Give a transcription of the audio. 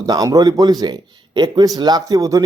અમરોલી પોલીસે 21 લાખથી વધુની.